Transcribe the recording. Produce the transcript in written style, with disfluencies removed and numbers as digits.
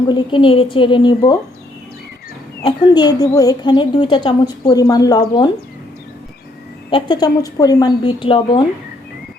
গুলিকে নেড়ে চেড়ে নিব। এখন দিয়ে দিব এখানে 2 চা চামচ পরিমাণ লবণ, 1 চা চামচ পরিমাণ বিট লবণ।